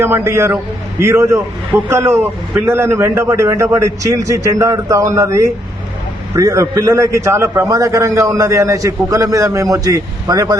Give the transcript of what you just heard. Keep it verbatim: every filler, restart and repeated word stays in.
అంటే ఇయ్యరు. ఈరోజు కుక్కలు పిల్లలను వెంటబడి వెంటబడి చీల్చి చెండాడుతా ఉన్నది. ప్రి- పిల్లలకి చాలా ప్రమాదకరంగా ఉన్నది అనేసి కుక్కల మీద మేము వచ్చి పదే పదే.